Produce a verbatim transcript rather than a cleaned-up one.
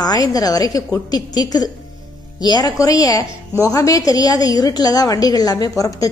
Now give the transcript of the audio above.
சாயந்தரம் வரைக்கும் கொட்டி தீக்குது. ஏறக்குறைய முகமே தெரியாத இருட்டுலதான் வண்டிகள் எல்லாமே புறப்பட்டு.